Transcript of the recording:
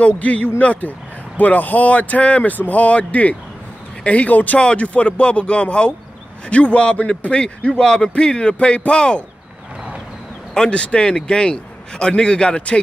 Gonna give you nothing but a hard time and some hard dick. And he gonna charge you for the bubble gum, ho. You robbing Peter to pay Paul. Understand the game. A nigga gotta take